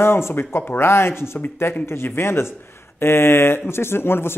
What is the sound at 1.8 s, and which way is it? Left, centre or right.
Speech, left.